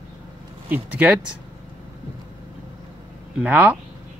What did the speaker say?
يتقاد مع.